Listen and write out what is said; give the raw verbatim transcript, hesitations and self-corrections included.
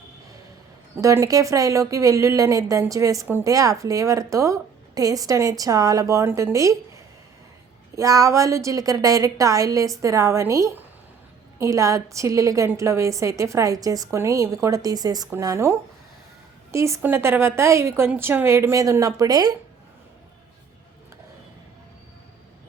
దొండకాయ ఫ్రైలోకి వెల్లుల్లి అనేది దంచి వేసుకుంటే ఆ ఫ్లేవర్తో టేస్ట్ అనేది చాలా బాగుంటుంది. ఆవాలు జీలకర్ర డైరెక్ట్ ఆయిల్ వేస్తే రావని ఇలా చిల్లులు గంటలో వేసి అయితే ఫ్రై చేసుకొని ఇవి కూడా తీసేసుకున్నాను. తీసుకున్న తర్వాత ఇవి కొంచెం వేడి మీద ఉన్నప్పుడే.